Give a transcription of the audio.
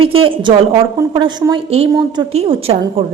দেবীকে জল অর্পণ করার সময় এই মন্ত্রটি উচ্চারণ করবে।